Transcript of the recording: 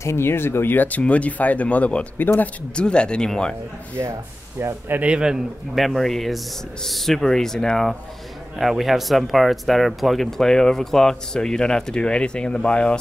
10 years ago, you had to modify the motherboard. We don't have to do that anymore. Yeah. And even memory is super easy now. We have some parts that are plug and play overclocked, so you don't have to do anything in the BIOS.